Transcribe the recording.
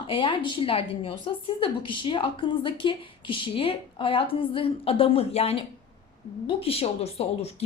Eğer dişiller dinliyorsa siz de bu kişiyi, aklınızdaki kişiyi, hayatınızdaki adamı, yani bu kişi olursa olur.